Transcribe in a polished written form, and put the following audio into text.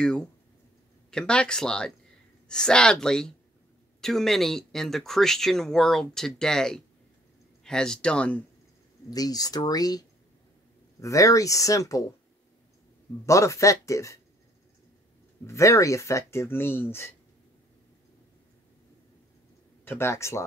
You can backslide. Sadly, too many in the Christian world today has done these three very simple but effective, very effective means to backslide.